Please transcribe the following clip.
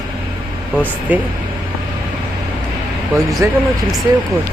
Posti. Bu güzel ama kimse yok orada.